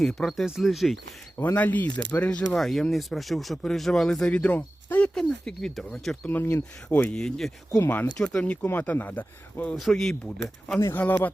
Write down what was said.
Протез лежить, вона лізе, переживає. Я в неї спросив, що переживали за відро. Та яке нафіг відро? На чорта мені, ой, кума, на чорта мені кума та надо. О, що їй буде? А не голова.